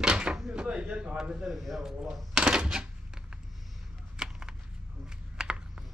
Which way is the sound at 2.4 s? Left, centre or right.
Centre.